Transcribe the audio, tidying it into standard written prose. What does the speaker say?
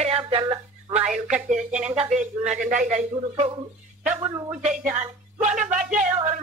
Abdallah mayel kacce enen gaɓe junnade nday nday suudu fowru sabu ɗum seytane wona batte.